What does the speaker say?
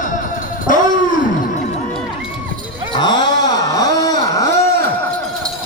ఆ, ఆ, ఆ.